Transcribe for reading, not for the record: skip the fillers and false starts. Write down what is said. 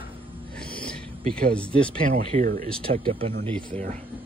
Because this panel here is tucked up underneath there.